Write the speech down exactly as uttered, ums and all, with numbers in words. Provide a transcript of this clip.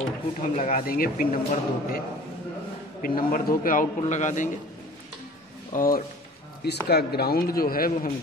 Output हम लगा देंगे पिन नंबर दो पे, पिन नंबर दो पे आउटपुट लगा देंगे। और इसका ग्राउंड जो है वो हम।